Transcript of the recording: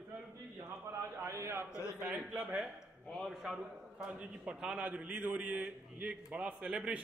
शाहरुख जी यहाँ पर आज आए हैं, आपका जो फैन क्लब है और शाहरुख खान जी की पठान आज रिलीज हो रही है, ये एक बड़ा सेलिब्रेशन।